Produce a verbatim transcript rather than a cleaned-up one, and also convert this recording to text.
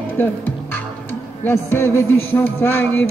La sève du champagne.